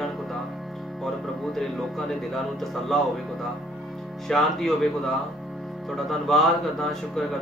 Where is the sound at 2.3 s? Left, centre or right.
Centre.